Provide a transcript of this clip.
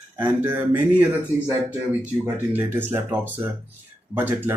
And many other things that which you got in latest laptops, budget.